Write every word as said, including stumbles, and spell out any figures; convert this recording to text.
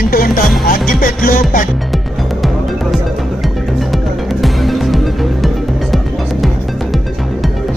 అంటూ ఉంటాం అగ్గిపెట్టెలో.